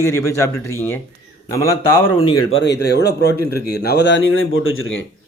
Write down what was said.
கறியை போய் சாப்பிட்டுட்டு இருக்கீங்க. நம்மலாம் தாவர உண்ணிகள். பாருங்கள், இதில் எவ்வளோ ப்ரோட்டீன் இருக்குது. நவதானியங்களையும் போட்டு வச்சுருக்கேன்.